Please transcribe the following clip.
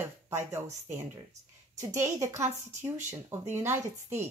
By those standards. Today, the Constitution of the United States.